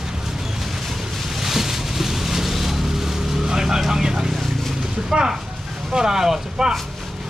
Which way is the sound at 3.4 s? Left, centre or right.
Centre.